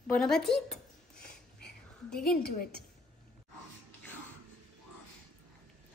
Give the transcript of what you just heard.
Bon appetit! Dig into it.